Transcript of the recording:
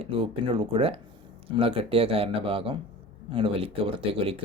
ലൂപ്പിന്റെ ഉള്ളിൽ കൂടെ നമ്മൾ ആ കെട്ടിയ കയറിന്റെ ഭാഗം അങ്ങോട്ട് വലിക്കുക, പുറത്തേക്ക് വലിക്കുക.